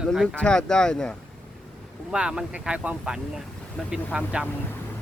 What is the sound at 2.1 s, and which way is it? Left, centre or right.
Speech, centre.